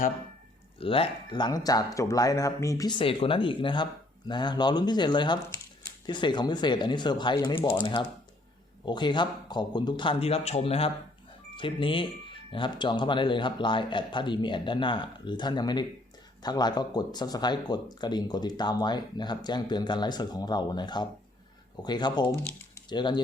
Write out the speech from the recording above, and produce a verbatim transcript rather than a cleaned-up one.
ครับ และหลังจากจบไลฟ์นะครับ มีพิเศษกว่านั้นอีกนะครับนะรอลุ้นพิเศษเลยครับ พิเศษของพิเศษ อันนี้เซอร์ไพรส์ยังไม่บอกนะครับ โอเคครับ ขอบคุณทุกท่านที่รับชมนะครับ คลิปนี้นะครับจองเข้ามาได้เลยครับ ไลน์ แอดพระดีมีแอดด้านหน้า หรือท่านยังไม่ได้ทักไลน์ก็กด Subscribe กดกระดิ่งกดติดตามไว้นะครับ แจ้งเตือนการไลฟ์สดของเรานะครับ โอเคครับผม เจอกัน